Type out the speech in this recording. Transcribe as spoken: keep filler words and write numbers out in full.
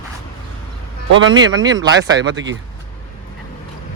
โอ้มันมีมันมีหลายใส่มาตะกี้